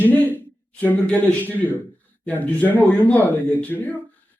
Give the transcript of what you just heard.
Çin'i sömürgeleştiriyor. Yani düzene uyumlu hale getiriyor.